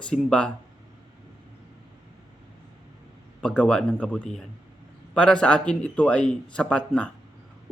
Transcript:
Pagsimba, paggawa ng kabutihan. Para sa akin, ito ay sapat na.